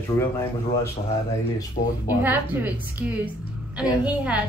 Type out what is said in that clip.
His real name was Russell Hyde, alias Floyd the Barber. You have to excuse. I mean, he had.